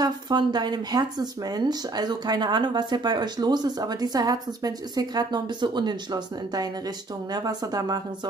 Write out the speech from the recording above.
Von deinem Herzensmensch, also keine Ahnung, was ja bei euch los ist, aber dieser Herzensmensch ist hier gerade noch ein bisschen unentschlossen in deine Richtung, ne, was er da machen soll.